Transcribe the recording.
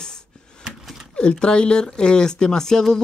El tráiler es demasiado